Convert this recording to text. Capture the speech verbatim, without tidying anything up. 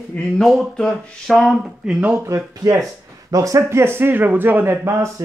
Une autre chambre, une autre pièce. Donc cette pièce-ci, je vais vous dire honnêtement, c'est